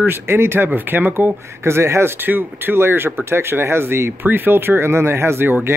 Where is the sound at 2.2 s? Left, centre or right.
Right.